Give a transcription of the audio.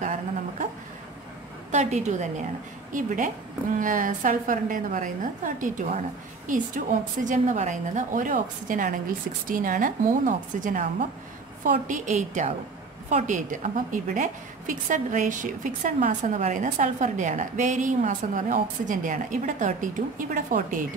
കാരണം നമുക്ക് 32 തന്നെയാണ്. ഇവിടെ സൾഫറിന്റെ എന്ന് പറയുന്നത് 32 ആണ്. Is to oxygen എന്ന് പറയുന്നത് ഒരു ഓക്സിജൻ ആണെങ്കിൽ 16 ആണ്, മൂന്ന് ഓക്സിജൻ ആകുമ്പോൾ 48 ആകും, 48. അപ്പം ഇവിടെ fixed ratio, fixed mass എന്ന് പറയുന്നത് സൾഫറിന്റെ ആണ്, വേരിയിങ് മാസ് എന്ന് പറയുന്നത് ഓക്സിജന്റെ ആണ്. ഇവിടെ 32, ഇവിടെ 48.